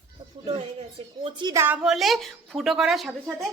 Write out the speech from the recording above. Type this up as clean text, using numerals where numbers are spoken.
ফুটো হয়ে গেছে। কচি ডাব হলে ফুটো করার সাথে সাথে।